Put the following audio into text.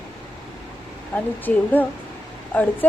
आणि जेवढं अडचण.